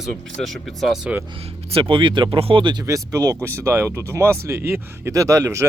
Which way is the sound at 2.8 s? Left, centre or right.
Right.